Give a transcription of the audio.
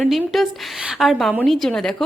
ডিম টোস্ট, আর মামনির জন্য দেখো।